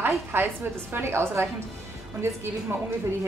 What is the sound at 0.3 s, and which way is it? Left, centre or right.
A woman's voice, right.